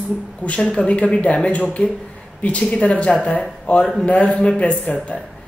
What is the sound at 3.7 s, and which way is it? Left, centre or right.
A man's voice, left.